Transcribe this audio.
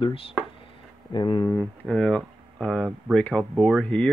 And a breakout board here.